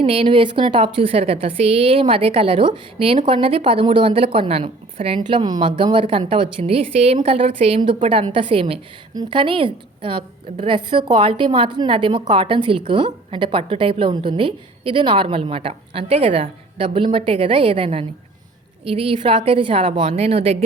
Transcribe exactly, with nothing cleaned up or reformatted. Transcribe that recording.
నేను వేసుకున్న టాప్ చూసారు కదా, సేమ్ అదే కలరు. నేను కొన్నది పదమూడు వందలు కొన్నాను. ఫ్రంట్లో మగ్గం వర్క్ అంతా వచ్చింది. Same colour, same దుప్పటి, అంతా సేమే. కానీ డ్రెస్ క్వాలిటీ మాత్రం నాదేమో కాటన్ సిల్క్, అంటే పట్టు టైప్లో ఉంటుంది. ఇది నార్మల్ అన్నమాట. అంతే కదా, డబ్బులు బట్టే కదా ఏదైనా. ఇది ఈ ఫ్రాక్ అయితే చాలా బాగుంది. నేను దగ్గర.